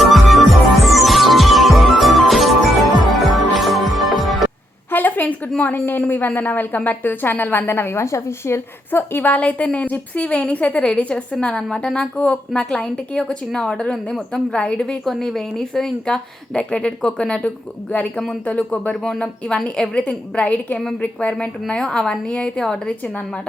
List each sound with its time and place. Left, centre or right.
0.0 s music: centre
4.9 s a sound: left
6.0 s a woman's voice: left
15.0 s a woman's voice: centre